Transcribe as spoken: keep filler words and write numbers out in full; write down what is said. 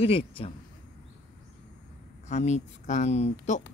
グレちゃん。噛みつかんと。